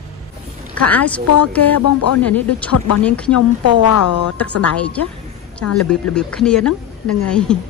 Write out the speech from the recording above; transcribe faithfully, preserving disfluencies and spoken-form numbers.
ខោអាវស្ពណ៌គេបងប្អូននេះដូចឈុតរបស់នាងខ្ញុំពណ៌ទឹកសណ្ដែកចារបៀបរបៀបគ្នាហ្នឹងហ្នឹងហើយ។